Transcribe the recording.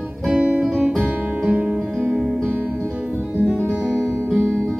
(no speech)